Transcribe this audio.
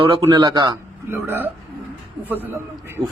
কুলাউড়া কোন এলাকা? কুলাউড়া উপজেলার।